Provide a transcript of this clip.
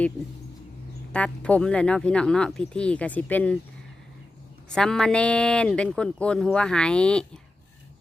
ตัดผมแหละเนาะพี่น้องเนาะพิธีก็สิเป็น สัมมาเนนเป็นคนโกนหัวไหาย